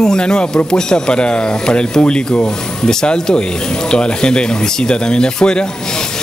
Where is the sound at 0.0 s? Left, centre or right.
Centre.